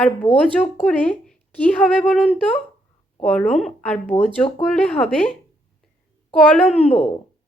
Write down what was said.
আর বো যোগ করে কি হবে বলুন তো? কলম আর বো যোগ করলে হবে কলম্বো।